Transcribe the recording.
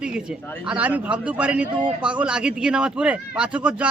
গেছে। আর আমি ভাবতে পারিনি তো ও পাগল আগে দিকে নামাজ পড়ে পাঁচ ওয়াক্ত।